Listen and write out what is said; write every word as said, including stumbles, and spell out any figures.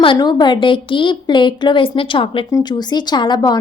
మను బర్త్డేకి ప్లేట్లో వేసిన చాక్లెట్ని చూసి చాలా బాగుంది.